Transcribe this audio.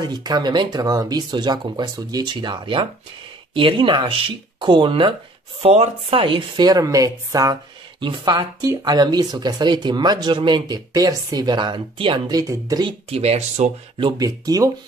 Di cambiamento l'avevamo visto già con questo 10 d'aria, e rinasci con forza e fermezza. Infatti abbiamo visto che sarete maggiormente perseveranti, andrete dritti verso l'obiettivo.